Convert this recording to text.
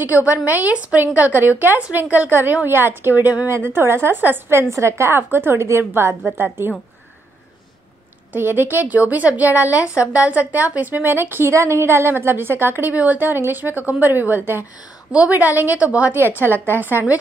के ऊपर मैं ये स्प्रिंकल कर रही हूँ। क्या स्प्रिंकल कर रही हूँ ये आज के वीडियो में मैंने थोड़ा सा सस्पेंस रखा है, आपको थोड़ी देर बाद बताती हूँ। तो ये देखिए, जो भी सब्जियां डालना है सब डाल सकते हैं आप। इसमें मैंने खीरा नहीं डाला है, मतलब जिसे काकड़ी भी बोलते हैं और इंग्लिश में कुकुम्बर भी बोलते हैं, वो भी डालेंगे तो बहुत ही अच्छा लगता है सैंडविच।